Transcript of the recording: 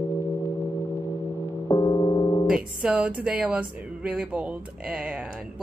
Okay, so today I was really bold and